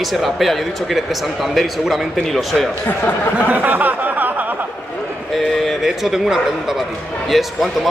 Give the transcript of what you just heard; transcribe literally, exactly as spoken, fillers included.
Se rapea. Yo he dicho que eres de Santander y seguramente ni lo sea. Eh, de hecho, tengo una pregunta para ti, y es: ¿cuánto más